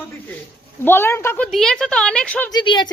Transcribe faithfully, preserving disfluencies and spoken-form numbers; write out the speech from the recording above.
বলরাম কাকু দিয়েছে তো, অনেক সবজি দিয়েছে।